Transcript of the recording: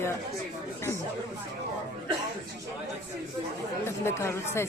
Ef